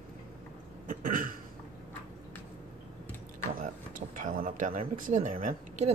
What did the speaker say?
All that, it's all piling up down there. Mix it in there, man. Get in.